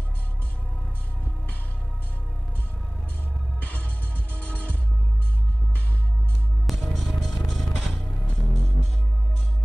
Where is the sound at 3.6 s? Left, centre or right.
Left.